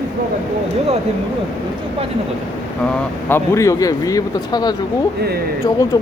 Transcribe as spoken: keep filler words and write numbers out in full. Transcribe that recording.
들어가지고 여과가 된 물은 쭉 빠지는 거죠. 아, 아 물이 여기에 위부터 차가지고 예, 예. 조금 조금.